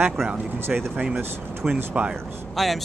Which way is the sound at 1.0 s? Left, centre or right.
Centre.